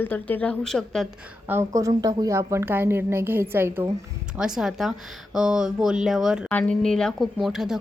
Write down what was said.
तर ते राहू शकतात, करून टाकूया आपण, काय निर्णय घ्यायचा आहे तो, असं आता बोलल्यावर मानिनीला खूप मोठा धक्का.